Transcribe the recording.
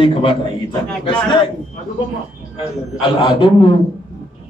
Ya kamata a yi ta. Al'adunmu.